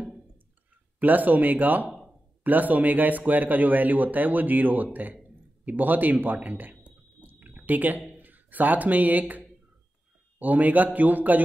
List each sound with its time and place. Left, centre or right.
0.9 s speech: right
1.9 s a sound: centre
2.4 s speech: right
7.2 s drip: right
8.1 s speech: right
10.4 s speech: right